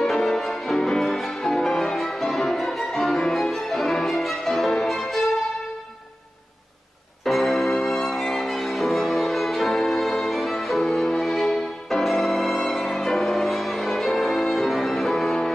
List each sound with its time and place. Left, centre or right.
0.0 s music: centre
7.2 s music: centre